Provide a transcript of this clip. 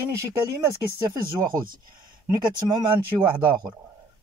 كاينين شي كلمات كيستفزوا اخوتي ملي كتسمعوا عند شي واحد آخر.